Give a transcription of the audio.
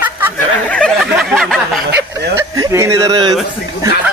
Ini terus.